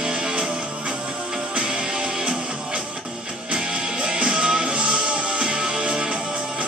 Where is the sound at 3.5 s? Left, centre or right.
Right.